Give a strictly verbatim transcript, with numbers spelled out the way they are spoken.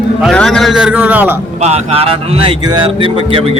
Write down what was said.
ഞാൻ അങ്ങനെ വിചാരിക്കുന്ന ഒരാളാ. അപ്പൊ ആ കാറാട്ടനെ ഐക്യദാർഢ്യം പ്രഖ്യാപിക്കും.